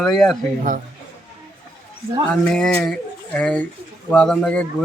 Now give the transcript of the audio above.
ভালোই আছি। আমি এই ওয়াগন থেকে।